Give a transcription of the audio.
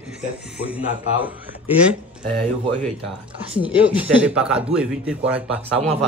Que foi de Natal. É? É, eu vou ajeitar. Assim, eu... Esteve pra cá duas vezes, teve coragem de passar uma.